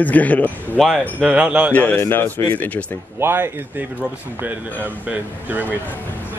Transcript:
What's going on? Why? No. Yeah, now it's really interesting. Why is David Robertson better than Dwyane Wade?